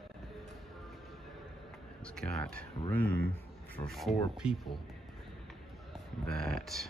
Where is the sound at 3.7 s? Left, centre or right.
Centre.